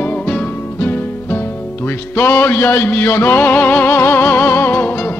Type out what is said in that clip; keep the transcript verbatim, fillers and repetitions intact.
Tu historia y mi honor.